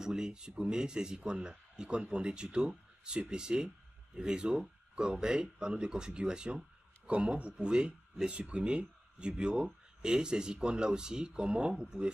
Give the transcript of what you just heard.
Voulez supprimer ces icônes-là, icône Pondé tuto, CPC, réseau, corbeille, panneau de configuration, comment vous pouvez les supprimer du bureau et ces icônes-là aussi, comment vous pouvez.